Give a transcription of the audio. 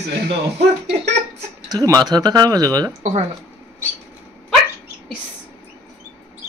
তুই কি মাথা খারাপ আছে গজা? ওখানে। ইস।